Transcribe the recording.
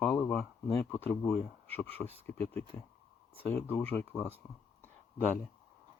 Палива не потребує, щоб щось скип'ятити. Це дуже класно. Далі.